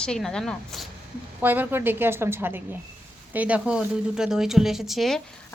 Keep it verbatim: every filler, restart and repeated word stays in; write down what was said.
সেই না জানো, কয়বার করে ডেকে আসলাম ছাদে গিয়ে। তো এই দেখো দুই দুটো দই চলে এসেছে।